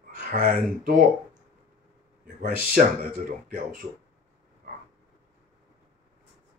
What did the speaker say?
很多有关象的这种雕塑啊。